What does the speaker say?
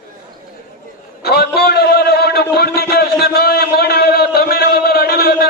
13వ round పూర్తి చేసుకున్నాయి. 3900 అడుగుల.